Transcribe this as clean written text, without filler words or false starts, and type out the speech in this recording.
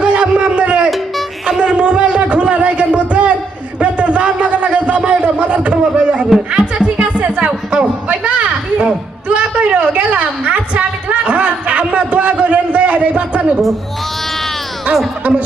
কই আম্মা, আপনার মোবাইলটা খোলা রাখেন বুঝছেন, বেতে যার লাগে লাগে জামাইটা মারার খবর পাই হবে। আচ্ছা ঠিক আছে, যাও। আও। ওই মা, আও। দোয়া কইরো, গেলাম। আচ্ছা আমি দোয়া করলাম। হ্যাঁ আম্মা দোয়া করেন যে আরে বাচ্চা নেবো। আও আমার।